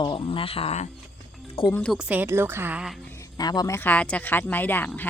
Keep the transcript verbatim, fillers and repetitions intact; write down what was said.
องนะคะ คุ้มทุกเซตลูกค้านะเพราะแม่ค้าจะคัดไม้ด่างให้